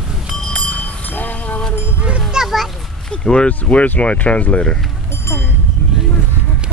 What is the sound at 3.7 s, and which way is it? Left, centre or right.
Speech, left.